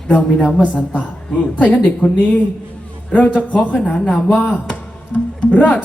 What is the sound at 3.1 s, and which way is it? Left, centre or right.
Speech, left.